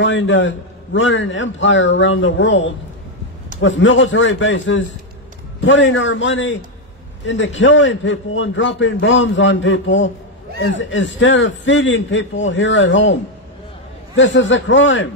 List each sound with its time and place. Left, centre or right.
0.0 s a man's voice: left